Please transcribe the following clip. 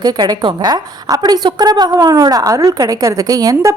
கிடைக்குங்க. அப்படி சுக்கிர பகவானோட அருள் கிடைக்கிறதுக்கு எந்த